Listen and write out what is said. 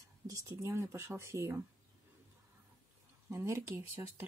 10-дневный по шалфею. Энергии и все остальное.